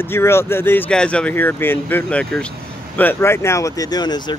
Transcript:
These guys over here are being bootlickers, but right now what they're doing is they're